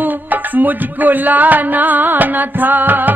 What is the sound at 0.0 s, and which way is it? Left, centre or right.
Music, right.